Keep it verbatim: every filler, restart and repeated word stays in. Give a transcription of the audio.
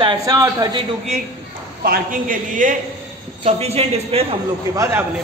Flats हैं और thirty two की पार्किंग के लिए सफिशिएंट स्पेस हम लोग के पास अवेलेबल।